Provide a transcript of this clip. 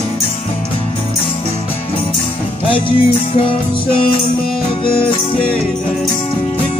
Had you come some other day, then.